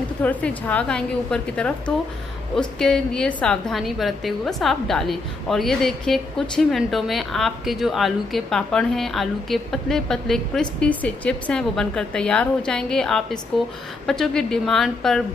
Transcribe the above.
तो थोड़े से झाग आएंगे ऊपर की तरफ, तो उसके लिए सावधानी बरतते हुए बस आप डालें। और ये देखिए कुछ ही मिनटों में आपके जो आलू के पापड़ हैं, आलू के पतले पतले क्रिस्पी से चिप्स हैं, वो बनकर तैयार हो जाएंगे। आप इसको बच्चों की डिमांड पर।